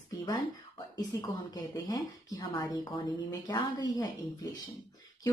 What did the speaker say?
P1। और इसी को हम कहते हैं कि हमारी इकोनॉमी में क्या आ गई है, इन्फ्लेशन। क्यों?